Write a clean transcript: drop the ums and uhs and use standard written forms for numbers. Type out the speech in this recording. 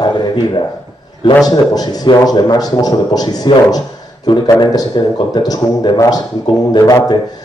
Agredida, lonxe de posicións de máximos ou de posicións que únicamente se queden contentos con un debate.